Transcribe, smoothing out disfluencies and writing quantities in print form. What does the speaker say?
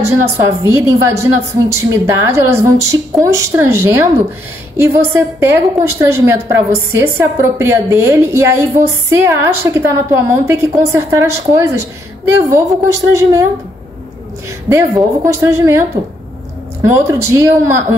A sua vida, invadindo a sua intimidade, elas vão te constrangendo e você pega o constrangimento para você, se apropria dele e aí você acha que está na tua mão ter que consertar as coisas. Devolva o constrangimento. Devolva o constrangimento. Um outro dia,